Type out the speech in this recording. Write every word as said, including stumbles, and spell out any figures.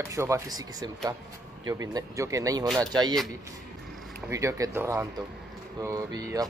शोभा किसी किस्म का जो भी न, जो कि नहीं होना चाहिए भी वीडियो के दौरान। तो तो अभी आप।